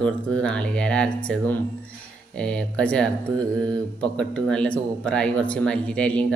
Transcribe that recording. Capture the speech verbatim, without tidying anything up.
കൊടുത്ത് നാളികേരം അരച്ചതും ഒക്കെ ചേർത്ത് ഉപ്പൊക്കെ ഇട്ട് നല്ല സൂപ്പറായി. കുറച്ച് മല്ലിയുടെ ഇലയും.